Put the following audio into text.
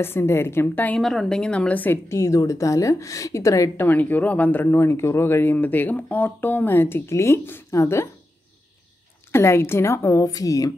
ആയിരിക്കും. ടൈമർ ഉണ്ടെങ്കിൽ നമ്മൾ സെറ്റ് ചെയ്ത് കൊടുത്താൽ ഇത്ര 8 മണിക്കൂറോ 12 മണിക്കൂറോ കഴിയുമ്പോഴത്തേക്കും ഓട്ടോമാറ്റിക്കലി അത് ലൈറ്റിനെ ഓഫ് ചെയ്യും.